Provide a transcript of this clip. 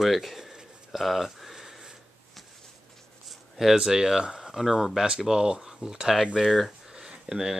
Quick. Has a Under Armour basketball little tag there, and then